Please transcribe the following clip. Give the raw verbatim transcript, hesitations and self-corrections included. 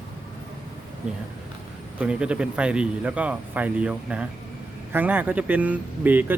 นี่ฮะ ตรงนี้ก็จะเป็นไฟหรี่แล้วก็ไฟเลี้ยวนะฮะ ข้างหน้าก็จะเป็นเบรกก็